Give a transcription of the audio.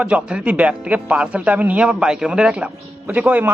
যথারীতি ব্যাগ থেকে পার্সেলটা আমি নিয়ে আমার বাইকের মধ্যে রাখলাম। বলছে কই?